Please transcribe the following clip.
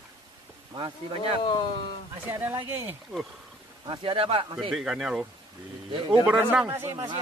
Masih banyak. Oh. Masih ada lagi. Masih ada, Pak, masih. Gede ikannya loh. Oh, berenang. Masih.